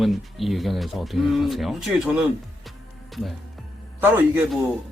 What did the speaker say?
이 의견에서 어떻게 생각하세요? 솔직히 저는 네. 따로 이게 뭐.